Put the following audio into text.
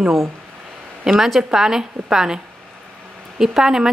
No. E mangia il pane, il pane. Il pane, mangia.